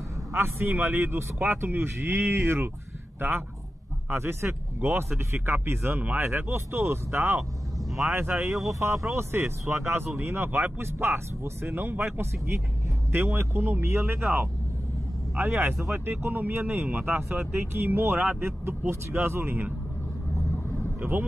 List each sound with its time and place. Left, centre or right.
0.3 s a man's voice: right